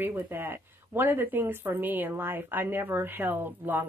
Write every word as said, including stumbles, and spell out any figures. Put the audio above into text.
With that. One of the things for me in life, I never held long.